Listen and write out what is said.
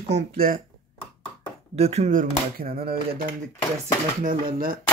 Komple dökümdür bu makinenin. Öyle dandik plastik makinelerle.